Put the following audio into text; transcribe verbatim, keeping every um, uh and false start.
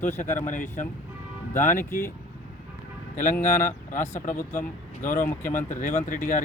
సంతోషకరమైన విషయం. దానికి తెలంగాణ రాష్ట్ర ప్రభుత్వం, గౌరవ ముఖ్యమంత్రి రేవంత్ రెడ్డి గారికి.